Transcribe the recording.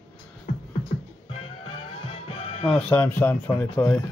Oh, same, same 20p.